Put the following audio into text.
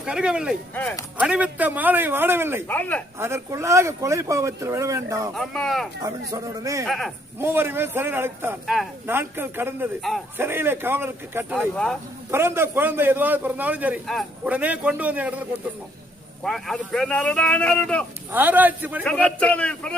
கருகவில்லை, அணிவித்த மாலை வாடவில்லை, அதற்குள்ளாக கொலை பாவத்தில் விழ வேண்டாம் அப்படின்னு சொன்ன உடனே மூவருமே சிறையில் அடைத்தான். நாட்கள் கடந்தது. சிறையிலே காவலருக்கு கட்டளை, பிறந்த குழந்தை எதுவாக பிறந்தாலும் சரி உடனே கொண்டு வந்து எங்க இடத்துல கொடுத்துடணும். அது பெண்ணாலும் ஆனாலும் ஆராய்ச்சி பண்ணி சிறைச்சாலையில்.